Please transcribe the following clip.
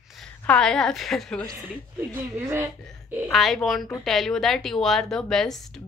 Hi, happy anniversary. I want to tell you that you are the best.